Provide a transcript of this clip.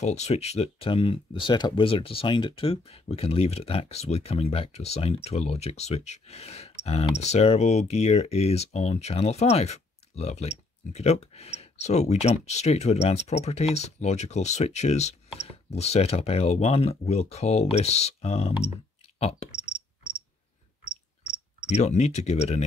Switch that the setup wizard assigned it to. We can leave it at that because we're coming back to assign it to a logic switch. And the servo gear is on channel 5. Lovely. Okey-doke. So we jump straight to advanced properties, logical switches. We'll set up L1. We'll call this up. You don't need to give it a